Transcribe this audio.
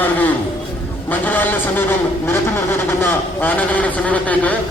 മഞ്ജുലാലിന് സമീപം നിരത്തി നിർത്തിയിരിക്കുന്ന ആനകളുടെ സമീപത്തേക്ക്.